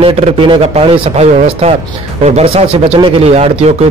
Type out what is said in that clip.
Generator, पीने का पानी, सफाई व्यवस्था और बरसात से बचने के लिए आड़तियों के।